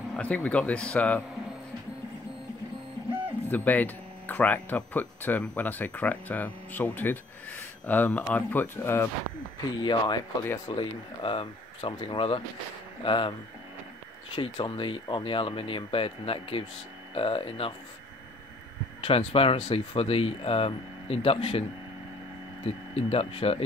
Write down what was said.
I think we got this the bed cracked. I put, when I say cracked, sorted. I put PEI, polyethylene, something or other, sheet on the aluminium bed, and that gives enough transparency for the induction.